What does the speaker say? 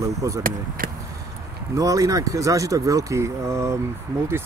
Upozorňuje. No ale inak zážitok veľký.